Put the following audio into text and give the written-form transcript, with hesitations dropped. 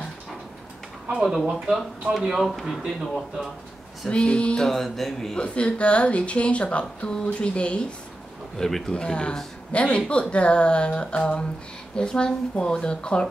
How about the water? How do you all maintain the water? It's a filter, then we put filter, we change about 2-3 days. Every 2-3 days. Then we put the there's one for the